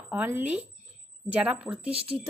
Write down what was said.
Only যারা প্রতিষ্ঠিত।